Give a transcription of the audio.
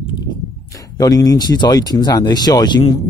1007早已停产的小型。